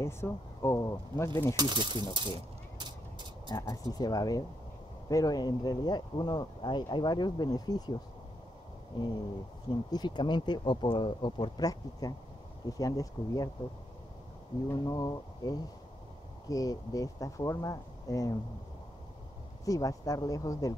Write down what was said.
Eso, o no es beneficio, sino que así se va a ver. Pero en realidad hay varios beneficios científicamente o por práctica que se han descubierto, y uno es que de esta forma sí va a estar lejos del